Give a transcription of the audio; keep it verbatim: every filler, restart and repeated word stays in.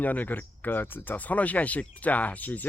년을 그, 그, 저 서너 시간씩 투자하시죠.